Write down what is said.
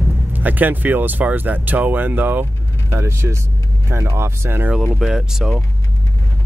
I can feel as far as that toe end though, that it's just kind of off center a little bit, so.